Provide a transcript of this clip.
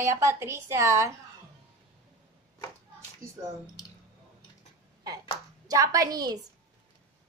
Kaya Patricia. Excuse lang. Japanese.